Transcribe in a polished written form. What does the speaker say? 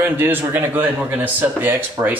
We're going to do is we're going to go ahead and we're going to set the expiration.